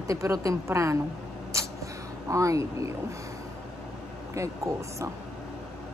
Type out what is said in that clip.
Pero temprano. Ay, Dios. Qué cosa.